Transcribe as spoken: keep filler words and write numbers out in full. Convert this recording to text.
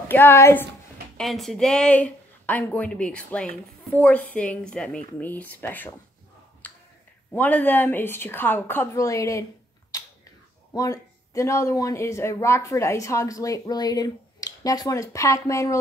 Guys, and today I'm going to be explaining four things that make me special. One of them is Chicago Cubs related. One, another one is a Rockford Ice Hogs related. Next one is Pac-Man related.